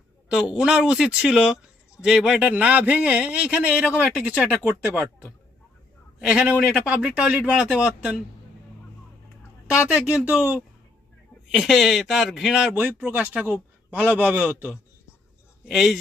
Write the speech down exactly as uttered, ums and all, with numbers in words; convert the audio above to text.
তো ওনার উচিত ছিল যে এই বাড়িটা না ভেঙে এইখানে এরকম একটা কিছু একটা করতে পারতো। এখানে উনি একটা পাবলিক টয়লেট বানাতে পারতেন, তাতে কিন্তু এ তার ঘৃণার বহিঃপ্রকাশটা খুব ভালোভাবে হতো। এই।